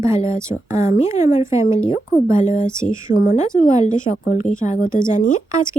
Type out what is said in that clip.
ভালো আছো। আমি আর আমার ফ্যামিলিও খুব ভালো আছি। সুমনাস ওয়ার্ল্ডে সকলকে স্বাগত জানিয়ে আজকে।